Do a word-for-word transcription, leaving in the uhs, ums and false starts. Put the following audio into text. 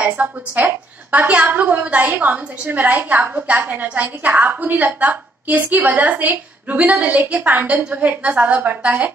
ऐसा कुछ है। बाकी आप लोग हमें बताइए कमेंट सेक्शन में राय कि आप लोग क्या कहना चाहेंगे, क्या आपको नहीं लगता कि इसकी वजह से रुबीना दिलैक के फैंडम जो है इतना ज्यादा बढ़ता है?